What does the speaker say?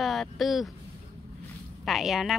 tư tại Nam.